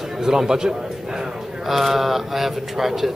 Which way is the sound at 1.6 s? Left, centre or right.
Centre.